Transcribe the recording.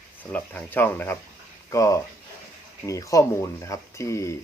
สำหรับทางช่องนะครับ ก็ มีข้อมูลนะครับที่